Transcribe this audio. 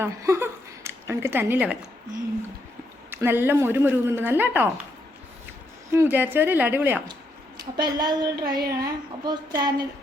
എനിക്ക് തന്നില്ലവൻ നല്ല മൊരു മൊരുന്നുണ്ട്. നല്ല കേട്ടോ, വിചാരിച്ചവരില്ല, അടിപൊളിയാ. അപ്പോൾ എല്ലാവരും ട്രൈ ചെയ്യണേ. അപ്പോൾ ചാനൽ.